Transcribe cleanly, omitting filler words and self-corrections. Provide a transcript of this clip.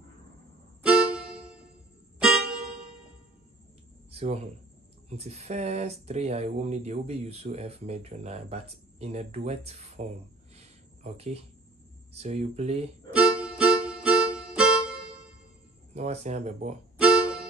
So ho nti first three a ɛwɔ mu no deɛ, wobɛuse F major 9, but in a duet form. Okay, so you play na wasan abɛbɔ.